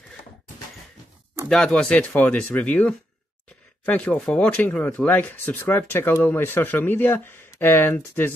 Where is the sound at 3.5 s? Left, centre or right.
Left.